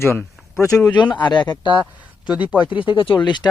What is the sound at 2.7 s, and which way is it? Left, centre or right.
Speech, left.